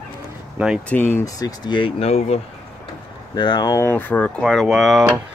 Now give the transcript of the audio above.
1968 Nova that I owned for quite a while.